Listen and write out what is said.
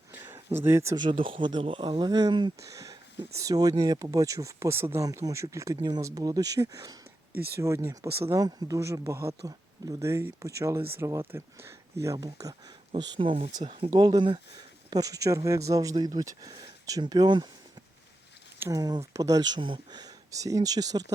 Здається, вже доходило. Але сьогодні я побачив по садам, тому що кілька днів у нас було дощі. І сьогодні по садам дуже багато людей почали зривати яблука. В основному це голдени, в першу чергу, як завжди, йдуть чемпіон. В подальшому всі інші сорта.